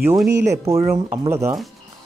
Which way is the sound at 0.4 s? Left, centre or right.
Centre.